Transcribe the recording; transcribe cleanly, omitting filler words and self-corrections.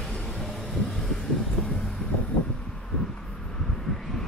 (no speech)